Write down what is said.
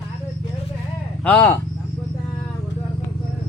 ಹಾಂ.